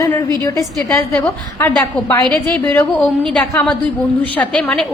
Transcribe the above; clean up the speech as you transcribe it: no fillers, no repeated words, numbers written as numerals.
ভিডিওটা স্ট্যাটাস দেবো। আর দেখো বাইরে যেই বেরোবো অমনি দেখা আমার দুই বন্ধুর সাথে, মানে।